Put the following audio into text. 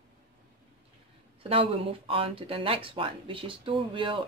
So now we'll move on to the next one, which is Too Real.